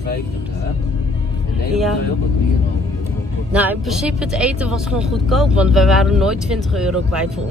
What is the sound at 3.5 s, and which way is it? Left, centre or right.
Speech, centre.